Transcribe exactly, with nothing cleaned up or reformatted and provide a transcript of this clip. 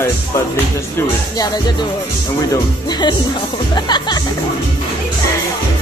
But they just do it. Yeah, they just do it. And we don't. No.